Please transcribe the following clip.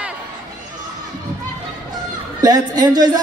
Let's enjoy the